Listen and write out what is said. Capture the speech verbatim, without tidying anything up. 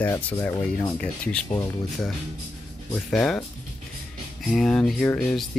That so that way you don't get too spoiled with uh, with that. And here is the